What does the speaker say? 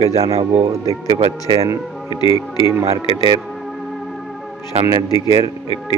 জানাবো, দেখতে পাচ্ছেন এটি একটি মার্কেটের সামনের দিকের একটি।